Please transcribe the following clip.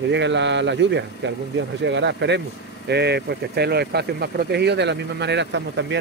Llegue la lluvia, que algún día nos llegará, esperemos, pues que estén los espacios más protegidos. De la misma manera estamos también.